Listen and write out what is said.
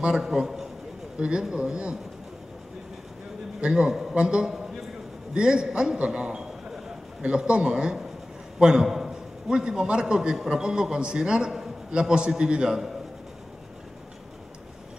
Marco. ¿Estoy bien todavía? ¿Tengo? ¿Cuánto? ¿10? ¿Tanto? No. Me los tomo, ¿eh? Bueno, último marco que propongo considerar, la positividad.